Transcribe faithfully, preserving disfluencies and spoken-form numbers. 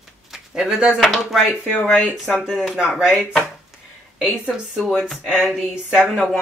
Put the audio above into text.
If it doesn't look right, feel right, something is not right. Ace of Swords and the Seven of Wands.